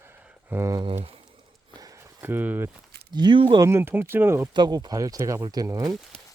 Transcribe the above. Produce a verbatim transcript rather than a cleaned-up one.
어, 그 이유가 없는 통증은 없다고 봐요. 제가 볼 때는.